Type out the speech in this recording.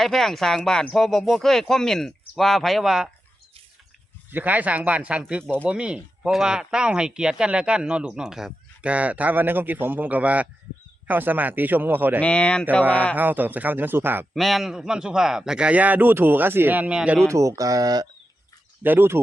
แพงสร้างบ้าน เพราะบ่เคยคอมเมนต์ว่าไผว่าจะขายสร้างบ้านสร้างตึก บ่มี เพราะว่าเต้าให้เกียรติกันและกันเนาะลูกเนาะ ครับ ก็ถามว่าในความคิดผม ผมก็ว่าเฮาสามารถติชมงัวเขาได้ แม่น แต่ว่าเฮาต้องใช้คำที่มันสุภาพ แม่น มันสุภาพ แล้วก็อย่าดูถูกอาชีพ แม่นๆ อย่าดูถูก อย่าดูถูก